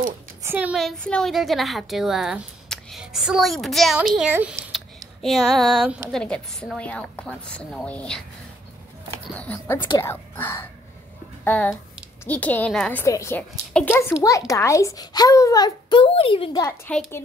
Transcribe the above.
Cinnamon and Snowy, they're gonna have to sleep down here. Yeah, I'm gonna get Snowy out. Come on, Snowy. Let's get out. You can stay here. And guess what, guys? Half of our food even got taken.